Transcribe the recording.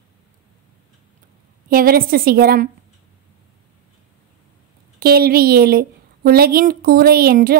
Everest சிகரம். கேள்வி 7. உலகின் கூரை என்று